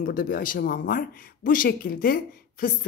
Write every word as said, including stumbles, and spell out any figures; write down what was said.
Burada bir aşamam var. Bu şekilde fıstık.